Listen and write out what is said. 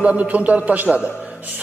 Ularni to'ntarib tashladi.